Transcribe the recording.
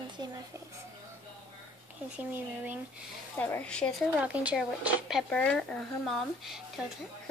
See my face. Can you see me moving? Whatever. She has her rocking chair, which Pepper, or her mom, tells her.